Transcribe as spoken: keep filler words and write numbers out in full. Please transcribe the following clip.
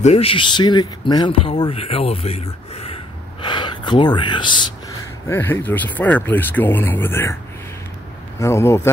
There's your scenic man-powered elevator. Glorious. Hey, there's a fireplace going over there. I don't know if that.